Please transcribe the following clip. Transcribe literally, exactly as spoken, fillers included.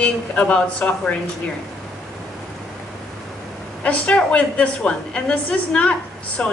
Think about software engineering. I start with this one, and this is not so